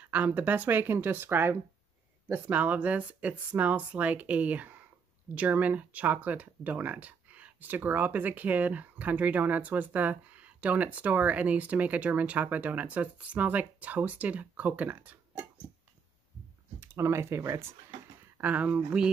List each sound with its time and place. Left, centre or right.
0.0 s speech: centre
16.8 s speech: right
18.4 s speech: centre